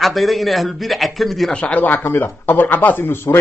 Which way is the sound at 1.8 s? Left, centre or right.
Left.